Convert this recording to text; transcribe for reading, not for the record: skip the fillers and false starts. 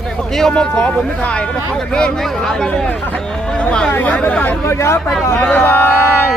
เมื่อกี้เขามาขอผมไม่ถ่ายเขาบอกโอเคไหมครับไปเลย ไปก่อนครับไปก่อน บ๊ายบาย